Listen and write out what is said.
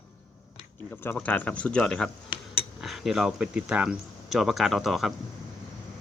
กินกับจอผักกาดครับสุดยอดเลยครับ เดี๋ยวเราไปติดตามจอผักกาดเราต่อครับ